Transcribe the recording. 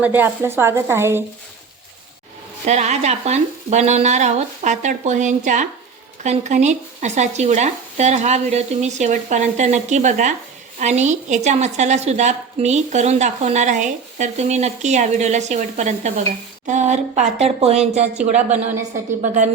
मध्ये आपलं स्वागत आहे. तर आज आपण बनवणार आहोत पातळ पोह्यांचा खणखणीत असा चिवडा. तर हा व्हिडिओ तुम्ही शेवटपर्यंत नक्की बघा आणि याचा मसालासुद्धा मी करून दाखवणार आहे. तर तुम्ही नक्की या व्हिडिओला शेवटपर्यंत बघा. तर पातळ पोह्यांचा चिवडा बनवण्यासाठी बघा.